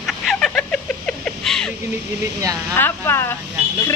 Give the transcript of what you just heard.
Gini-gininya. Apa?